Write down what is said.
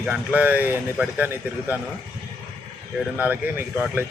గంటలో ఎన్ని పడితే అన్ని తిరుగుతాను. 7:30కి మీకు టోటల్.